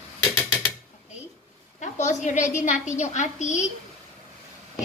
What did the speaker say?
Okay. Tapos, i-ready natin yung ating